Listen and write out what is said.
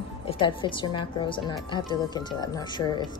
If that fits your macros, I have to look into that. I'm not sure if